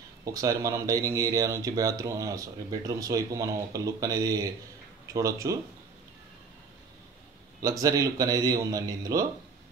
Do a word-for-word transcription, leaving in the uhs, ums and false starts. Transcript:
ఒకసారి మనం dining area నుంచి bathroom, sorry, bedrooms వైపు మనం ఒక లుక్ అనేది చూడొచ్చు. లగ్జరీ లుక్ అనేది ఉందండి ఇందులో.